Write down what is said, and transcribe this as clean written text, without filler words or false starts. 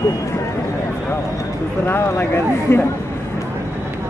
दूसरा वाला कर।